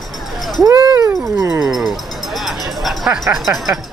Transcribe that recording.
Woo!